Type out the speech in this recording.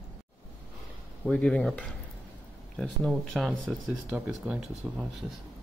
We're giving up. There's no chance that this dog is going to survive this.